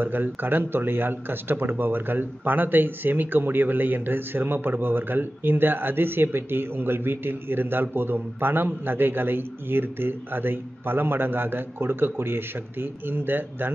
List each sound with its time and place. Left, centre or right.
0.0 s speech: right